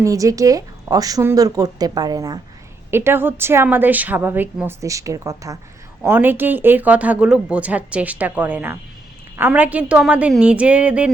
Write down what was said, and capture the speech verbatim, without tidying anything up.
নিজেকে অসুন্দর করতে পারে না। এটা হচ্ছে আমাদের স্বাভাবিক মস্তিষ্কের কথা। অনেকেই এই কথাগুলো বোঝার চেষ্টা করে না। আমরা কিন্তু আমাদের নিজেদের।